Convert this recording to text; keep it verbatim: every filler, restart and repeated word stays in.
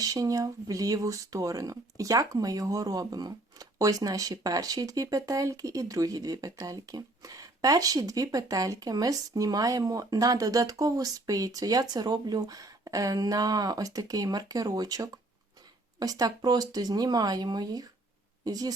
В ліву сторону. Як ми його робимо? Ось наші перші дві петельки і другі дві петельки. Перші дві петельки ми знімаємо на додаткову спицю. Я це роблю на ось такий маркерочок. Ось так просто знімаємо їх зі